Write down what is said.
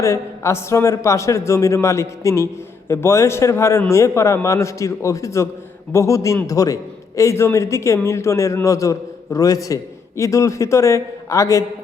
আশ্রমের পাশের জমির মালিক তিনি। বয়সের ভারে নুয়ে পড়া মানুষটির অভিযোগ, বহুদিন ধরে এই জমির দিকে মিল্টনের নজর রয়েছে। ঈদুল ফিতরের আগে।